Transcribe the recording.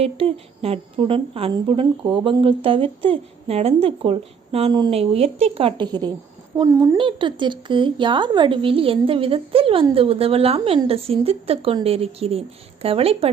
கேட்டு நட்புடன் அன்புடன் கோபங்கள் தவிர்த்து நடந்து கொள். நான் உன்னை உயர்த்தி காட்டுகிறேன். உன் முன்னேற்றத்திற்கு யார் வடிவில் எந்த விதத்தில் வந்து உதவலாம் என்று சிந்தித்துக் கொண்டிருக்கிறேன். கவலைப்பட.